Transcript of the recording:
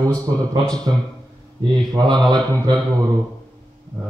Uspeo da pročitam i hvala na lepom predgovoru.